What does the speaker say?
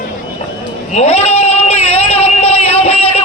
మూడో రౌండ్ 750.